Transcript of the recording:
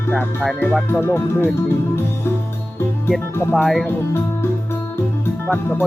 อากาศภายในวัดก็ร่มรื่นดี เย็นสบายครับผม วัดก็บ่